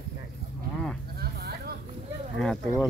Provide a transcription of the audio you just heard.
อ๋อ ห้าตัว